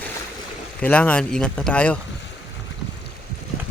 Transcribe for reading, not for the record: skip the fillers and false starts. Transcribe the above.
Kailangan ingat na tayo.